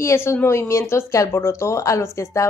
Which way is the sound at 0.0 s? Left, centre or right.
Left.